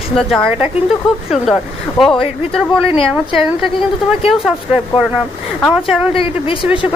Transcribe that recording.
সুন্দর জায়গাটা কিন্তু খুব সুন্দর। ও এর ভিতরে বলিনি, আমার চ্যানেলটাকে কিন্তু তোমরা কেউ সাবস্ক্রাইব করো না, আমার চ্যানেলটাকে একটু বেশি বেশি।